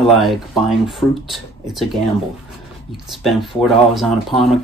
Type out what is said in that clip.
Like buying fruit, it's a gamble. You can spend $4 on a pomegranate.